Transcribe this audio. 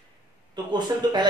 तो क्वेश्चन तो पहला।